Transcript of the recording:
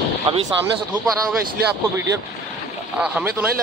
अभी सामने से धूप आ रहा होगा इसलिए आपको वीडियो हमें तो नहीं।